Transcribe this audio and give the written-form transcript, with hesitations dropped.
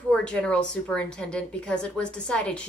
Poor General Superintendent, because it was decided she